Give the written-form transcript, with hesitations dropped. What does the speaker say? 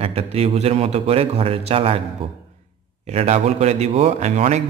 একটা ত্রিভুজের মতো করে ঘরের চাল আঁকবো। এটা ডাবল করে দিব। আমি অনেক।